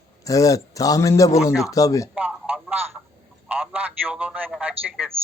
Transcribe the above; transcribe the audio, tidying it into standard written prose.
Evet, tahminde bulunduk tabii. Allah yolunu açık etsin.